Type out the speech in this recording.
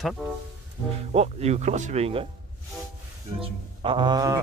이거 클러치백인가요? 여자친구.